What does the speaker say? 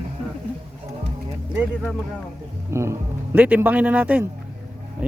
Hindi, di ba maghawak? Hindi, timbangin na natin.